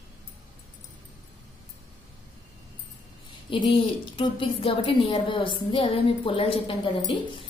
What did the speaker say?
ఇది tooth pics కాబట్టి near by వస్తుంది. అదే మీకు పుల్లలు చెప్పాను కదండి.